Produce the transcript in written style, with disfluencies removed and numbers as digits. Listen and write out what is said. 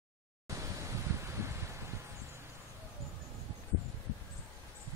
(no speech)